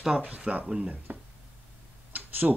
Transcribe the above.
Start with that one now. So,